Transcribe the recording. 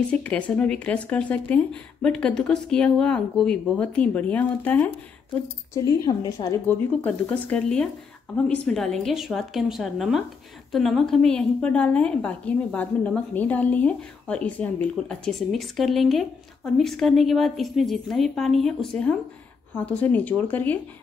इसे क्रैशर में भी क्रश कर सकते हैं, बट कद्दूकस किया हुआ गोभी बहुत ही बढ़िया होता है। तो चलिए हमने सारे गोभी को कद्दूकस कर लिया। अब हम इसमें डालेंगे स्वाद के अनुसार नमक। तो नमक हमें यहीं पर डालना है, बाकी हमें बाद में नमक नहीं डालनी है। और इसे हम बिल्कुल अच्छे से मिक्स कर लेंगे। और मिक्स करने के बाद इसमें जितना भी पानी है उसे हम हाथों से निचोड़ करके।